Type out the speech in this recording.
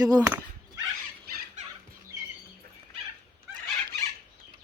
가지고.